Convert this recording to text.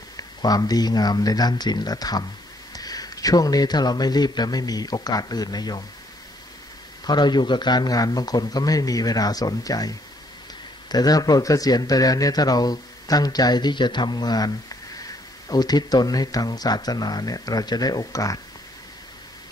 ความดีงามในด้านศีลธรรม ช่วงนี้ถ้าเราไม่รีบแล้วไม่มีโอกาสอื่นนะโยม เพราะเราอยู่กับการงานบางคนก็ไม่มีเวลาสนใจ แต่ถ้าปลดเกษียณไปแล้วเนี่ยถ้าเราตั้งใจที่จะทำงาน อุทิศตนให้ทางศาสนาเนี่ยเราจะได้โอกาส